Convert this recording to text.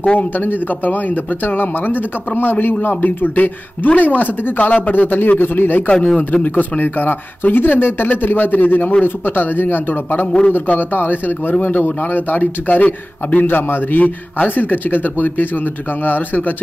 கோவம் தணிஞ்சதுக்கு அப்புறமா இந்த பிரச்சனைலாம் மறைஞ்சதுக்கு அப்புறமா வெளியிடலாம் அப்படின்னு சொல்லிட்டு ஜூலை மாசத்துக்கு காலா படத்தை தள்ளி வைக்க சொல்லி லைக்கா நிறுவனத்திடம் ரிக்வஸ்ட் பண்ணியிருக்காராம். ஸோ இதுல இருந்து தெள்ள தெளிவாக தெரியுது, நம்மளுடைய சூப்பர் ஸ்டார் ரஜினிகாந்தோட படம் ஓடுவதற்காகத்தான் அரசியலுக்கு வருவேன்ற ஒரு நாடகத்தை ஆடிட்டு இருக்காரு அப்படின்ற மாதிரி அரசியல் கட்சிகள் தற்போது பேசி வந்துட்டு இருக்காங்க. அரசியல் கட்சி.